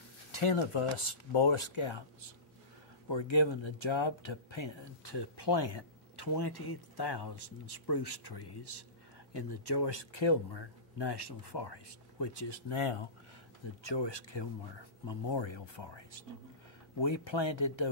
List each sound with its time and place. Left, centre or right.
0.3 s speech: left
3.1 s speech: left
13.8 s speech: left